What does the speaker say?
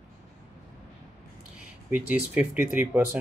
which is 53%